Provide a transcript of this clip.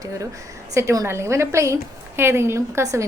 ഒരു സെറ്റ് മുണ്ട്, അല്ലെങ്കിൽ പിന്നെ പ്ലെയിൻ ഏതെങ്കിലും കസവിന്റെ.